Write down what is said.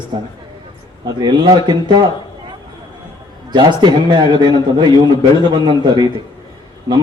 ಆದ್ರೆ ಎಲ್ಲಕ್ಕಿಂತ ಜಾಸ್ತಿ ಹೆಮ್ಮೆ ಆಗೋದೇನಂತಂದ್ರೆ ಇವನು ಬೆಳೆದು ಬಂದಂತ ರೀತಿ. ನಮ್ಮ.